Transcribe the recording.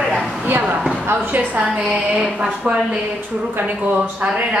Ia ba, hauxe zan Pascual Txurrukaneko sarrera.